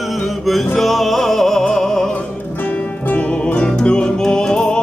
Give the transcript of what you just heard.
Beijar por teu amor.